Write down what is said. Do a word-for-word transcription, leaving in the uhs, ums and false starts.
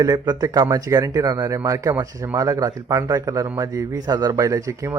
प्रत्येक कामाची गॅरंटी राहणार आहे. मारक्या माशाचे मालक राहतील. पांढऱ्या कलरमध्ये वीस हजार बैलाची किंमत.